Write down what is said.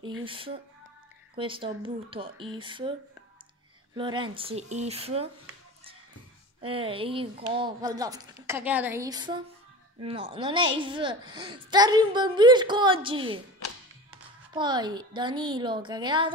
If, questo brutto if, Florenzi if, cagata if, no, non è if, sta rimbambisco oggi. Poi Danilo cagata.